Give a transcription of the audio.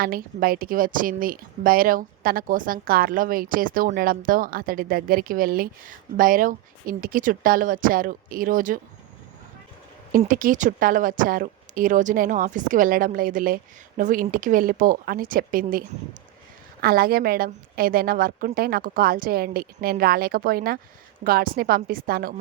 అని బయటికి వచ్చింది. భైరవ్ తన కోసం కార్లో వెయిట్ చేస్తూ ఉండడంతో అతడి దగ్గరికి వెళ్ళి, భైరవ్, ఇంటికి చుట్టాలు వచ్చారు ఈరోజు. ఇంటికి చుట్టాలు వచ్చారు. ఈరోజు నేను ఆఫీస్కి వెళ్ళడం లేదులే, నువ్వు ఇంటికి వెళ్ళిపో అని చెప్పింది. అలాగే మేడం, ఏదైనా వర్క్ ఉంటే నాకు కాల్ చేయండి. నేను రాలేకపోయినా గార్డ్స్ని పంపిస్తాను.